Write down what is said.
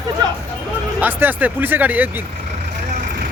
আস্তে আস্তে, পুলিশের গাড়ি।